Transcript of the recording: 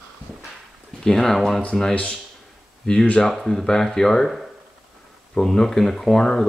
Again, I wanted some nice views out through the backyard. Little nook in the corner with